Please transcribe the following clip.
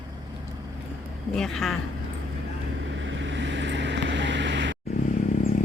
เนี่ยค่ะ